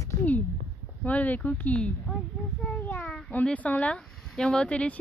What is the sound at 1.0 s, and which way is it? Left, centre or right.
Speech, centre.